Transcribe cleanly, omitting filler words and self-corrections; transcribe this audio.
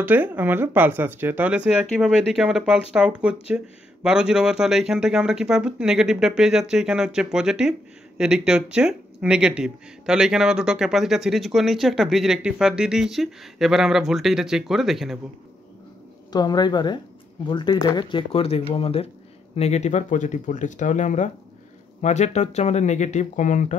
আমাদের পালস আসছে। তাহলে সেই একইভাবে এদিকে আমাদের পালসটা আউট করছে 12 0 12। তাহলে এখান থেকে আমরা কী পাবো? নেগেটিভটা পেয়ে যাচ্ছে, এখানে হচ্ছে পজিটিভ, এদিকটা হচ্ছে নেগেটিভ। তাহলে এখানে আমরা দুটো ক্যাপাসিটার সিরিজ করে নিচ্ছি, একটা ব্রিজ রেকটিফায়ার দিয়ে দিয়েছি। এবার আমরা ভোল্টেজটা চেক করে দেখে নেব। তো আমরা এবারে ভোল্টেজটাকে চেক করে দেখবো আমাদের নেগেটিভ আর পজিটিভ ভোল্টেজ। তাহলে আমরা মাঝেরটা হচ্ছে আমাদের নেগেটিভ কমনটা।